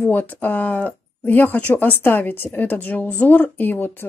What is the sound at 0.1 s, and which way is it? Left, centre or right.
Speech, left.